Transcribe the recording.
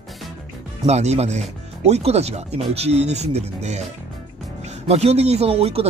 まあね、今ね、甥っ子たちが今うちに住んでるんで、まあ基本的にその甥っ子た